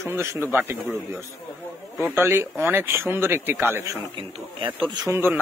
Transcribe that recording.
সুন্দর সুন্দর বাটিক গুলো ভিউয়ার্স, টোটালি অনেক সুন্দর একটি কালেকশন কিন্তু, এত সুন্দর।